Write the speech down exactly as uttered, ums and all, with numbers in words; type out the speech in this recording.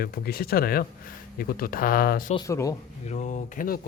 보기 싫잖아요. 이것도 다 소스로 이렇게 해놓을.